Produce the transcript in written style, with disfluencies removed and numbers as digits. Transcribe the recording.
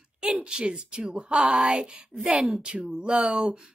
Inches too high, then too low.